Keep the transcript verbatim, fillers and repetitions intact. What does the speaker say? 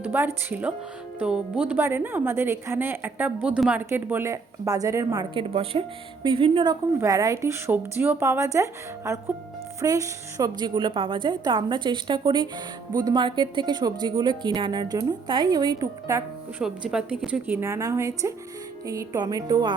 বুধবার ছিল, তো বুধবারে না আমাদের এখানে একটা বুধ মার্কেট বলে বাজারের মার্কেট বসে, বিভিন্ন রকম ভ্যারাইটির সবজিও পাওয়া যায় আর খুব ফ্রেশ সবজিগুলো পাওয়া যায়। তো আমরা চেষ্টা করি বুধ মার্কেট থেকে সবজিগুলো কিনে আনার জন্য। তাই ওই টুকটাক সবজিপাতি কিছু কিনে আনা হয়েছে, এই টমেটো।